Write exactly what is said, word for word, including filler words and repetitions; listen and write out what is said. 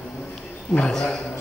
Gracias.